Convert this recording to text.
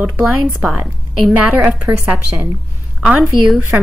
Blindspot, A Matter of Perception, on view from